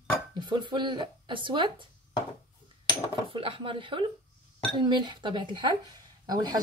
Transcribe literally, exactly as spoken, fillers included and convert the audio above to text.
الفلفل الأسود، الفلفل الأحمر الحلو، الملح بطبيعة الحال. أول حاجة.